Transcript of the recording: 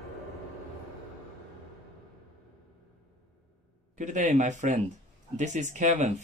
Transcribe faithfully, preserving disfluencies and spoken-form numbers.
Good day, my friend. This is Kevin.